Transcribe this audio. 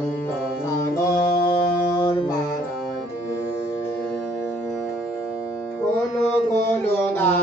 Sagar পারাই। Kulu kulu.